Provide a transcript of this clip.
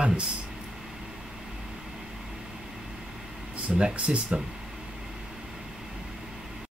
Select System.